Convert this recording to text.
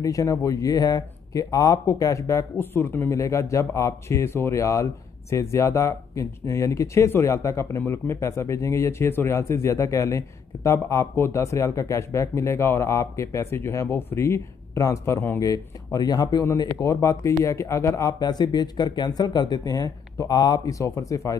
Condition है वो ये है कि आपको कैशबैक उस सूरत में मिलेगा जब आप 600 रियाल से ज़्यादा, यानी कि 600 रियाल तक अपने मुल्क में पैसा भेजेंगे या 600 रियाल से ज़्यादा कह लें कि तब आपको 10 रियाल का कैशबैक मिलेगा और आपके पैसे जो हैं वो फ्री ट्रांसफ़र होंगे। और यहाँ पे उन्होंने एक और बात कही है कि अगर आप पैसे भेज कर कैंसिल कर देते हैं तो आप इस ऑफ़र से फ़ायदा।